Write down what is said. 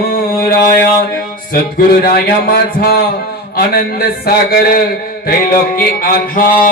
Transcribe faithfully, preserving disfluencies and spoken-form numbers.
राया, सद्गुरु राया माझा आनंद सागर, त्रैलोकी आधार.